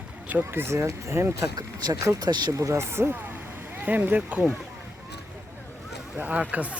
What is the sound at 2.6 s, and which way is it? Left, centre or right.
Speech, right.